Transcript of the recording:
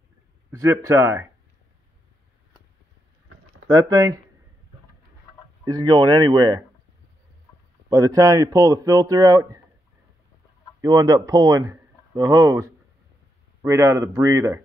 Zip tie. That thing isn't going anywhere. By the time you pull the filter out, you'll end up pulling the hose right out of the breather.